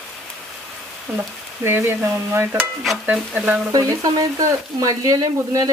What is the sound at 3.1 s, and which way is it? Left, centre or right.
Speech, centre.